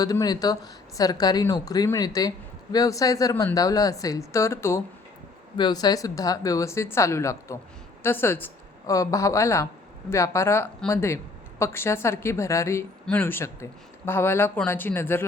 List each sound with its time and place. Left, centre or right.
0.0 s a woman's voice: centre